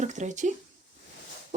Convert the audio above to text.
43.